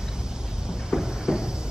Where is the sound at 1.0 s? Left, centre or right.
Centre.